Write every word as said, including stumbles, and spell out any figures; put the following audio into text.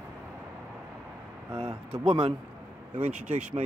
Uh, the woman who introduced me.